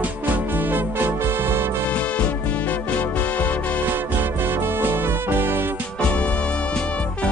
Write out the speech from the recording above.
(no speech)